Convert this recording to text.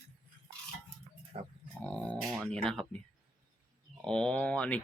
ครับ อ๋ออันนี้นะครับนี่ อ๋ออันนี้